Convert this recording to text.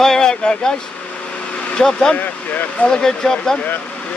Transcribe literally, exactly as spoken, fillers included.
Fire out now, guys. Job done. Yeah, yeah. Another good job done. Yeah.